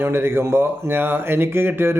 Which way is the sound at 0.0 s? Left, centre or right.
Right.